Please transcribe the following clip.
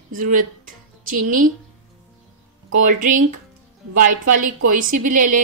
ज़रूरत चीनी, cold drink white वाली कोई सी भी ले लें।